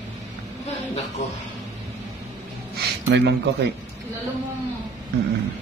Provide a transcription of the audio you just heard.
Ay, nako. May mangka kay. Lalo mo.